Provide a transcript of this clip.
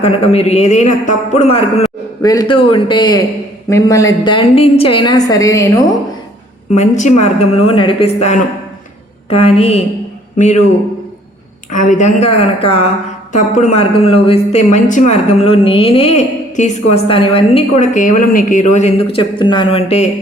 కనుక మీరు ఏదైనా తప్పుడు మార్గంలో వెళ్తూ ఉంటే మిమ్మల్ని దండించైనా సరే నేను మంచి మార్గంలో నడిపిస్తాను. కానీ మీరు ఆ విధంగా కనుక తప్పుడు మార్గంలో వస్తే మంచి మార్గంలో నేనే తీసుకువస్తాను. ఇవన్నీ కూడా కేవలం నీకు ఈరోజు ఎందుకు చెప్తున్నాను అంటే,